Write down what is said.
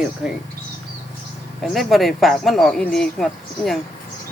ก็เลยบ่ได้ฝากมันออกอีหลีงวดอิหยัง